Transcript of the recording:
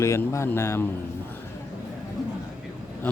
เรียนบ้านนาหมื่น